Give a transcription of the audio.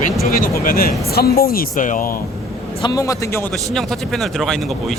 왼쪽에도 보면은 삼봉이 있어요. 삼봉 같은 경우도 신형 터치 패널 들어가 있는 거 보이시죠?